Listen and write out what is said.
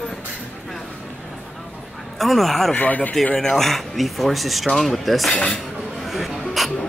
I don't know how to vlog update right now. The force is strong with this one.